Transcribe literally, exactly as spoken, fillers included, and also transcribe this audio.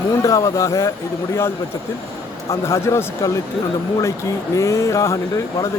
மூன்றாவதாக இது முடியாத பட்சத்தில் அந்த ஹஜ்ரஸ் கல்லுக்கு அந்த மூளைக்கு நேராக நின்று வலது.